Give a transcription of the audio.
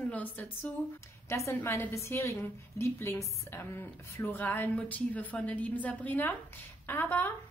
Kostenlos dazu. Das sind meine bisherigen Lieblingsfloralen Motive von der lieben Sabrina. Aber